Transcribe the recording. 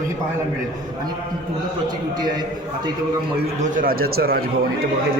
हे पाहायला मिळेल आणि पूर्ण प्रतिकृती आहे. आता इथं बघा, मयूरध्वज राजाचं राजभवन. इथं बघा.